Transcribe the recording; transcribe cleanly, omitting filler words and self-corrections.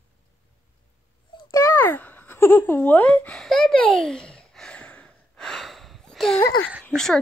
Da. What? Baby. Da. You start.